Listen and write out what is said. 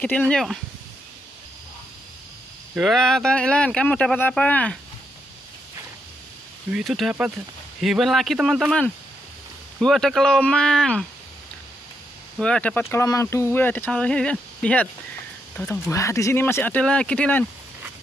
Dilan, yuk. Wah, Dilan, kamu dapat apa? Wih, itu dapat hewan lagi teman-teman. Wah, ada kelomang. Wah, dapat kelomang dua. Ada salah lihat. Teman-teman, wah, di sini masih ada lagi, Dilan.